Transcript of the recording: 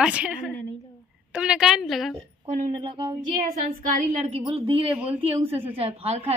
आज। हमने नहीं लगाओ। तुमने काहे नहीं लगाओ? कोनो ने लगाओ। ये है संस्कारी लड़की, बोल धीरे बोलती है, उसे सोचा है फाड़ खाए।